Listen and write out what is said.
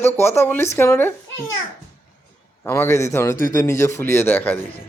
তো কথা বলিস কেন রে? আমাকে দিতে হবে না, তুই তো নিজে ফুলিয়ে দেখা দেখি।